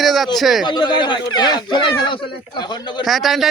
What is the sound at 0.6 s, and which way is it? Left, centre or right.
Speech, left.